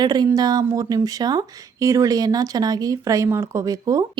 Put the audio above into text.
2ರಿಂದ 3 ನಿಮಿಷ ಈರುಳ್ಳಿಯನ್ನು ಚೆನ್ನಾಗಿ ಫ್ರೈ ಮಾಡ್ಕೋಬೇಕು.